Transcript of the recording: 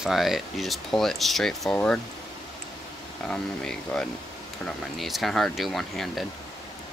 You just pull it straight forward. Let me go ahead and put it on my knee. It's kind of hard to do one-handed.